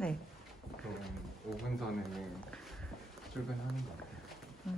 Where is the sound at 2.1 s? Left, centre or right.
Centre.